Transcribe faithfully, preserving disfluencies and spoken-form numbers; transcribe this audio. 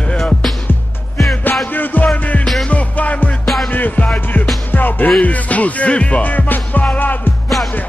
Cidade do menino faz muita amizade. É o Exclusiva. Mais falado, na verdade.